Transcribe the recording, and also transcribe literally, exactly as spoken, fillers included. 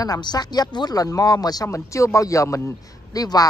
Nó nằm sát vách Woodland Mall mà sao mình chưa bao giờ mình đi vào.